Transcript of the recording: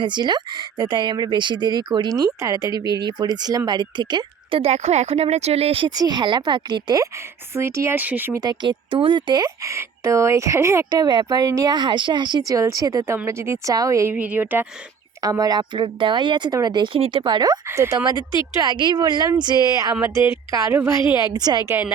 ছিল, তো তাই আমরা বেশি দেরি করিনি, তাড়াতাড়ি বেরিয়ে পড়েছিলাম বাড়ির থেকে। তো দেখো এখন আমরা চলে এসেছি হেলাপাকড়িতে সুইটি আর সুস্মিতাকে তুলতে। তো এখানে একটা ব্যাপার নিয়ে হাসাহাসি চলছে, তো তোমরা যদি চাও এই ভিডিওটা আমার আপলোড দেওয়াই আছে, তোমরা দেখে নিতে পারো। তো তোমাদের তো একটু আগেই বললাম যে আমাদের কারো বাড়ি এক জায়গায় না।